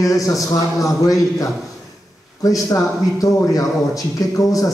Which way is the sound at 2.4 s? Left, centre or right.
Left.